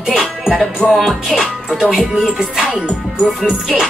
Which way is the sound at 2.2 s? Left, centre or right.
Centre.